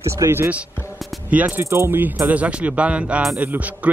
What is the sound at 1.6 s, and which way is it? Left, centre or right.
Speech, right.